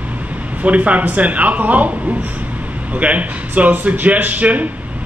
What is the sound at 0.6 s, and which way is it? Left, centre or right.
Speech, right.